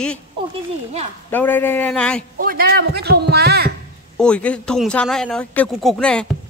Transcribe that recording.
Ôi cái gì nhỉ? Đâu đây đây đây này. Ôi đây là một cái thùng mà. Ui cái thùng sao nó kêu cục cục này.